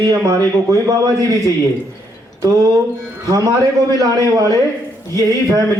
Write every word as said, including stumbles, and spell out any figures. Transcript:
हमारे को कोई बाबा जी भी चाहिए, तो हमारे को भी लाने वाले यही फैमिली।